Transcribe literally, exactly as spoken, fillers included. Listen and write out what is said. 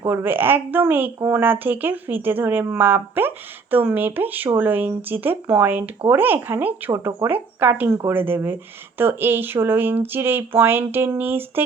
করবে। একদম এই কোনা থেকে ফিতে ধরে মাপবে, তো মেপে ষোলো ইঞ্চিতে পয়েন্ট করে এখানে ছোট করে কাটিং করে দেবে। তো এই ষোলো ইঞ্চির এই পয়েন্টের নিচ থেকে।